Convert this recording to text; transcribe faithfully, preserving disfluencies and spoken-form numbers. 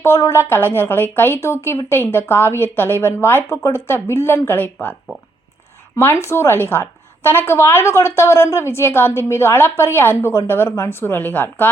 போலுள்ள கலைஞர்களை கை தூக்கிவிட்ட இந்த காவிய தலைவன் வாய்ப்பு கொடுத்த வில்லன்களை பார்ப்போம். மன்சூர் அலிகான். தனக்கு வாழ்வு கொடுத்தவர் என்று விஜயகாந்தின் மீது அளப்பரிய அன்பு கொண்டவர் மன்சூர் அலிகான்.